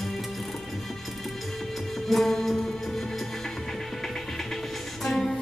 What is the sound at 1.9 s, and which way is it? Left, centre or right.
Music, centre.